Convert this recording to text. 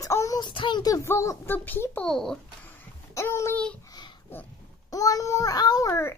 It's almost time to vote the people. In only one more hour.